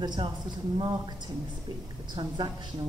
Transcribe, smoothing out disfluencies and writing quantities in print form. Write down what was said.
That our sort of marketing speak, the transactional